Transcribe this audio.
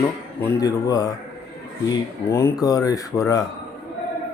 ಹೊಂದಿರುವ ಈ ಓಂಕಾರೇಶ್ವರ.